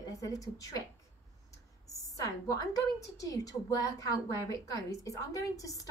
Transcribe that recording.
There's a little trick. So what I'm going to do to work out where it goes is I'm going to start.